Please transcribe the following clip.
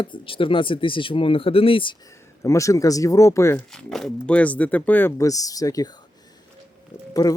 14 тисяч умовних одиниць. Машинка з Європи, без ДТП, без всяких.